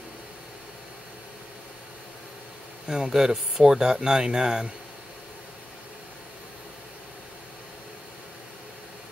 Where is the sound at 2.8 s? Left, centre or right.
Centre.